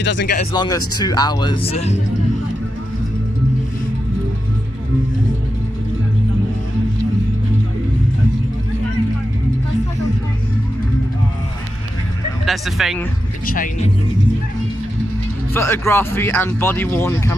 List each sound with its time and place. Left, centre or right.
0.0 s speech: left
0.5 s speech: centre
12.4 s speech: centre
13.5 s speech: left
15.5 s speech: centre